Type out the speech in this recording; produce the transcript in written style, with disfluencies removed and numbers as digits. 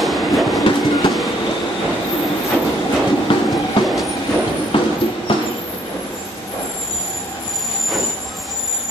(no speech)